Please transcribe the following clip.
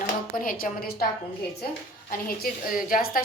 मग पण ह्याच्यामध्येच टाकून घ्यायचं आणि ह्याचे जास्त.